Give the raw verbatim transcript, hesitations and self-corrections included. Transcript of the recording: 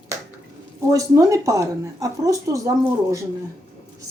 Ось, ну не парене, а просто заморожене.